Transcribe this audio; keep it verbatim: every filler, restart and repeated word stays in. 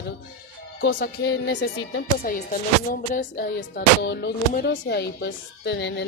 Cosa que necesiten, pues ahí están los nombres, ahí están todos los números y ahí pues tienen el